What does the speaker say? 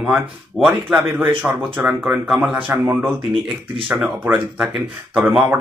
হয়। ওয়ারি ক্লাবের হয়ে সর্বোচ্চ রান করেন কামাল হাসান মন্ডল, তিনি 31 রানে অপরাজিত থাকেন। তবে মোহামেডান